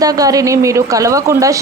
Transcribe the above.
గారిని మీరు కలవకుండా.